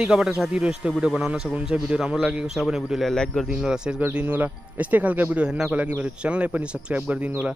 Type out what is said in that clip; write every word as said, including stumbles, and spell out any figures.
तरिकाबाट साथीहरू यस्तो भिडियो बनाउन सक्नुहुन्छ। भिडियो राम्रो लागेको छ भने भिडियोलाई लाइक गरिदिनु होला, सेयर गरिदिनु होला। यस्तै खालका भिडियो हेर्नको लागि मेरो च्यानललाई पनि सब्सक्राइब गरिदिनु होला।